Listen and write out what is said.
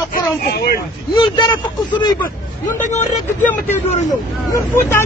Corrompu ñun dara fokk sunuy bët, ñun dañoo regg démb tey door a ñëw ñun Fouta.